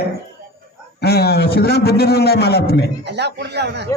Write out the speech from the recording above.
ಸಿದ್ದರಾಮ ಬುದ್ಧಿಯಿಂದ ಮಾಲಾರ್ಪಣೆ.